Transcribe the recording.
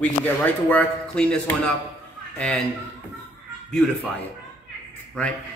We can get right to work, clean this one up, and beautify it, right?